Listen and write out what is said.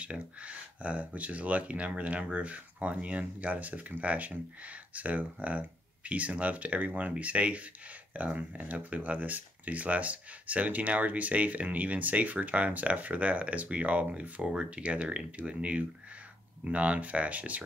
So, which is a lucky number, the number of Kuan Yin, goddess of compassion. So peace and love to everyone, and be safe. And hopefully we'll have these last 17 hours be safe, and even safer times after that as we all move forward together into a new non-fascist.